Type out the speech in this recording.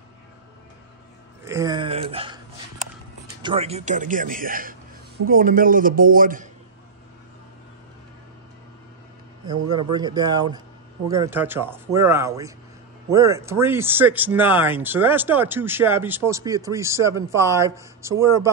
And try to get that again here. We'll go in the middle of the board. And we're gonna bring it down. We're gonna touch off. Where are we? We're at 369, so that's not too shabby. Supposed to be at 375, so we're about